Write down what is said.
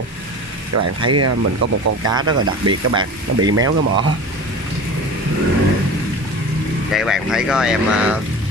Các bạn thấy mình có một con cá rất là đặc biệt các bạn, nó bị méo cái mỏ. Đây các bạn thấy có em.